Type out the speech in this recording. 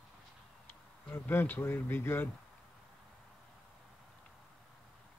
But eventually it'll be good.